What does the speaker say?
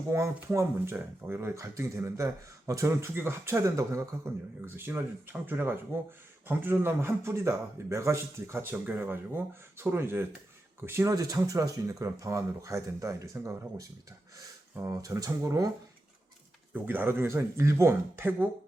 공항 통합 문제 여러 가지 갈등이 되는데 저는 두 개가 합쳐야 된다고 생각하거든요. 여기서 시너지 창출해가지고 광주 전남은 한 뿌리다. 메가시티 같이 연결해가지고 서로 이제 그 시너지 창출할 수 있는 그런 방안으로 가야 된다 이렇게 생각을 하고 있습니다. 저는 참고로 여기 나라 중에서는 일본, 태국,